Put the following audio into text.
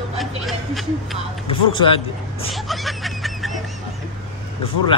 Gafuur soo aadi. Gafuur.